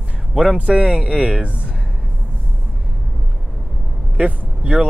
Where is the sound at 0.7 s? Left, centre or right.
Right.